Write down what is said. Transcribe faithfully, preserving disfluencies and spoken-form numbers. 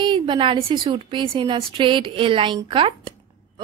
Banarasi suit piece in a straight A-line cut.